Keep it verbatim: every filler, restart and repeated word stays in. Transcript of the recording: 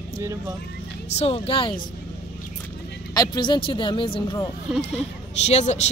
Beautiful. So guys, I present you the amazing Ro. She has a, she.